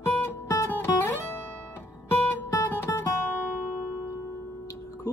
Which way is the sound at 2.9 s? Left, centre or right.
Left.